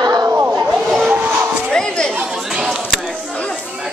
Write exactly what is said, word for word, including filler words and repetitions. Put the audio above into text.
Raven.